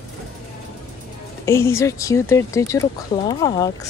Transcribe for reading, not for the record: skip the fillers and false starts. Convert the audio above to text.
Hey, these are cute. They're digital clocks.